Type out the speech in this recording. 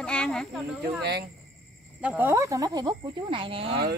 An hả? Ừ, Trường An. Đâu có, tao nói Facebook của chú này nè. Ừ.